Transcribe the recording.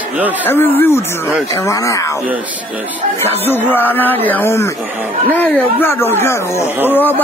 Yes. Every view to ɛma no awo. Yes. Hwɛ so koraa na deɛ ho me. Na yɛ bra dɔnkɛ wɔ. Ɔba.